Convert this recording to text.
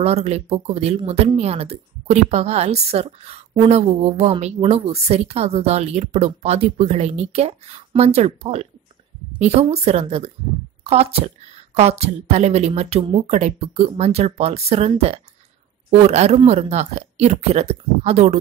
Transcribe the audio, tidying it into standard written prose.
கோளாறுகளை போக்குவதில் முதன்மையானது. குறிப்பாக அல்சர், உணவு ஒவ்வாமை, உணவு செரிக்காததால் ஏற்படும் பாதிப்புகளை நீக்க மஞ்சள் பால் மிகவும் சிறந்தது. காய்ச்சல், தலைவலி மற்றும் மூக்கடைப்புக்கு மஞ்சள் பால் சிறந்த ஓர் அருமருந்தாக இருக்கிறது. அதோடு